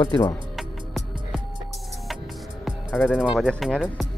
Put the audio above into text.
Continuamos. Acá tenemos varias señales.